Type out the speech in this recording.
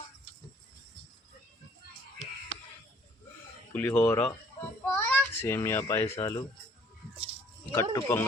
పులిహోర, సేమియా పాయసాలు, కట్టు పొంగల్.